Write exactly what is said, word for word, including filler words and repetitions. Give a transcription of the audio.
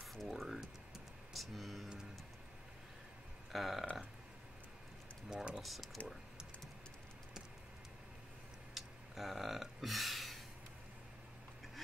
Fourteen. Uh, moral support. Uh,